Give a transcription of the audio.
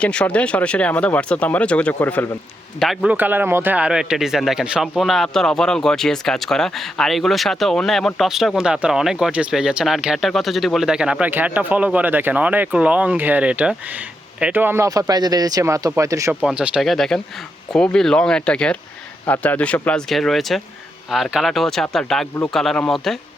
Screenshot দিয়ে সরাসরি আমাদের হোয়াটসঅ্যাপ নাম্বারে যোগাযোগ করে ফেলবেন। ডার্ক ব্লু কালারের মধ্যে আরও একটা ডিজাইন দেখেন, সম্পূর্ণ আপনার ওভারঅল গর্জিয়াস কাজ করা। আর এগুলোর সাথে অন্য এবং টপসটাও কিন্তু আপনারা অনেক গর্জিয়াস পেয়ে যাচ্ছেন। আর ঘেরটার কথা যদি বলে দেখেন, আপনার ঘেরটা ফলো করে দেখেন, অনেক লং ঘের এটা। এটাও আমরা অফার প্রাইসে দিয়ে দিচ্ছি মাত্র 3550 টাকায়। দেখেন খুবই লং একটা ঘের, আপনার 200 প্লাস ঘের রয়েছে। আর কালারটা হচ্ছে আপনার ডার্ক ব্লু কালারের মধ্যে।